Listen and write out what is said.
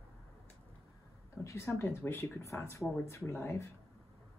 Don't you sometimes wish you could fast forward through life?